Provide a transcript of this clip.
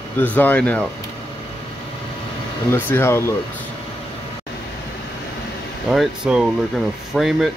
design out and let's see how it looks. All right, so we're gonna frame it.